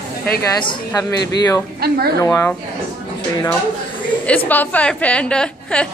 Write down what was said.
Hey guys, haven't made a video in a while, so you know. It's Bonfire Panda.